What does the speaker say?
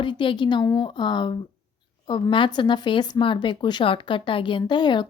ರೀತಿಯಾಗಿ ನಾವು ಮ್ಯಾಥ್ಸನ್ನು ಫೇಸ್ ಮಾಡಬೇಕು ಶಾರ್ಟ್ಕಟ್ಟಾಗಿ ಅಂತ.